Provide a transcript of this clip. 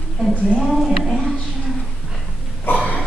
And Danny and Asher.